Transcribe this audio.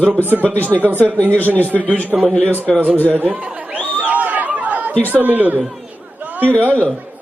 Зробить симпатичний концерт не гірше, ніж Сердючка, Могилєвська разом взяті. Ті ж самі люди. Ти реально?